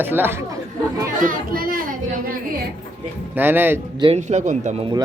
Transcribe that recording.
असला? नाही नाही, जेंट्सला कोणता मग? मुला.